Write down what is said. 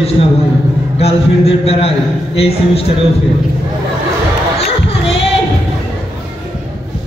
না ভাই, গার্লফ্রেন্ডদের প্যারায় এই সেমিস্টারেও ফেল। আহারে।